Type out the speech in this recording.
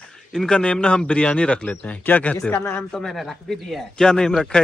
इनका नेम ना हम बिरयानी रख लेते हैं, क्या कहते हो? इसका नाम तो मैंने रख भी दिया है। क्या नेम रखा है?